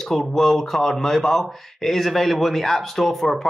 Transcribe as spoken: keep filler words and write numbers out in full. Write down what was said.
Called WorldCard Mobile. It is available in the App Store for a price.